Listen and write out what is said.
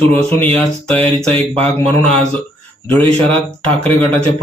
सुरू असून याच तयारीचा एक भाग म्हणून आज धुळे शहरात ठाकरे गटाच्या.